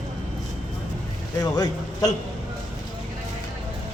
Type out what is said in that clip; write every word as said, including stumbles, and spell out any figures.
এই বাবু, এই চল।